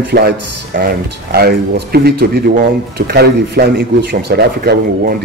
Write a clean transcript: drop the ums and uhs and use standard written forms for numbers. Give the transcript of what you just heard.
Flights, and I was privy to be the one to carry the Flying Eagles from South Africa when we won.